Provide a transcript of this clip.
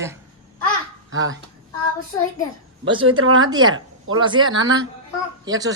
આ. હા. આ 270. 270 વાળા હતી યાર. ઓલા છે નાના. હા. 100.